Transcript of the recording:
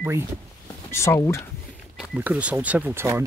We sold. We could have sold several times.